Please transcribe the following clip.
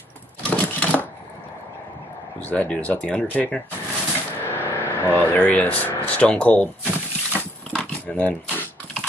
Who's that dude? Is that The Undertaker? Oh, there he is. Stone Cold. And then